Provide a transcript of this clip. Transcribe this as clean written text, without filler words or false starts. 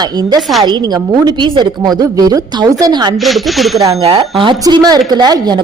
இந்த சாரி நீங்க மூணு பீஸ் எடுக்கும்போது வெறும் 1100க்கு கொடுக்குறாங்க. ஆச்சரியமா இருக்குல்ல? எனக்கு.